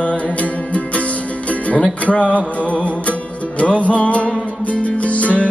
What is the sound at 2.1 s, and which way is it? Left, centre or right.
Music, left.